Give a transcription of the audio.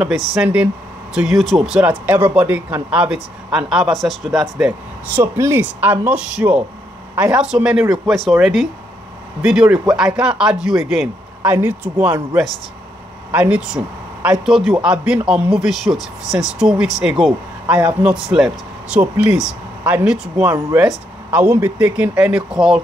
To be sending to YouTube so that everybody can have it and have access to that there. So please, I'm not sure. I have so many requests already. Video request. I can't add you again. I need to go and rest. I need to. I told you I've been on movie shoot since 2 weeks ago. I have not slept. So please, I need to go and rest. I won't be taking any call.